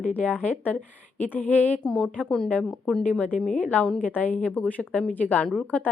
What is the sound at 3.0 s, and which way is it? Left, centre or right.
Speech, left.